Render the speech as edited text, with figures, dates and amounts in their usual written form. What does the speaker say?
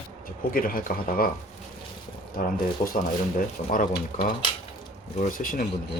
이제 포기를 할까 하다가 다른 데 보사나 이런 데 좀 알아보니까 이걸 쓰시는 분들이.